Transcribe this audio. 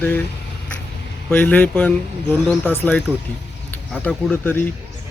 ते पहिले पण 2-2 तास लाईट होती, आता कुठंतरी.